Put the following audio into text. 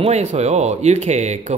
영어에서요, 이렇게 그